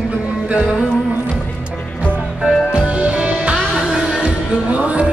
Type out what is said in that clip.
Down. I the